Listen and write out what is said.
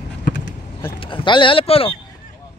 Dale, dale, Pablo.